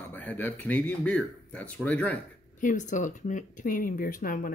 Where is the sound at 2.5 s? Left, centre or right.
Left.